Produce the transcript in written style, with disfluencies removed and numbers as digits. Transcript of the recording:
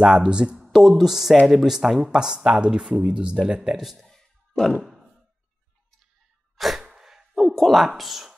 E todo o cérebro está empastado de fluidos deletérios. Mano, é um colapso.